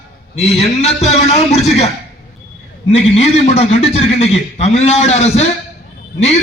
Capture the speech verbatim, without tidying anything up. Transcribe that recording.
நீ என்னத்தை வேணாலும் முடிச்சுக்க. இன்னைக்கு நீதிமன்றம் கண்டிச்சிருக்கு. இன்னைக்கு தமிழ்நாடு அரசு நீதி.